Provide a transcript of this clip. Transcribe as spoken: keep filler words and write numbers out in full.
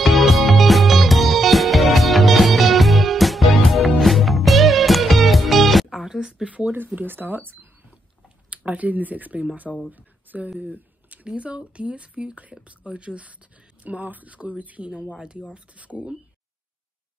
I just, before this video starts, I just need to explain myself. So these are these few clips are just my after school routine and what I do after school.